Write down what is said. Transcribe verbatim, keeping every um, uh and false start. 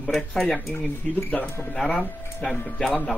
Mereka yang ingin hidup dalam kebenaran dan berjalan dalam.